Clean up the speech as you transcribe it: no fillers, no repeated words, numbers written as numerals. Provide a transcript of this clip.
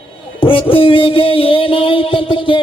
ಪೃಥ್ವಿಗೆ ಏನಾಯ್ತಂತ.